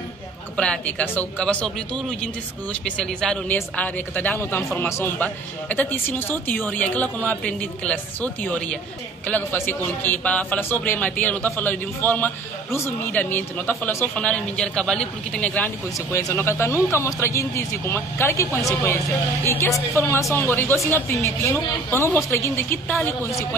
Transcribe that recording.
Prática, acaba sobretudo gente especializado nessa área que está dando tanta formação, é tá ensino só teoria, aquela que não aprendi classe, só teoria. Aquela que faz com que para falar sobre a matéria, não está falando de forma resumidamente, não está falando só falar em mulher cabali porque tem grande consequência, não está nunca mostra gente isso como qual que é consequência. E que essa formação agora igual assim permitindo para não mostrar gente que tal consequência.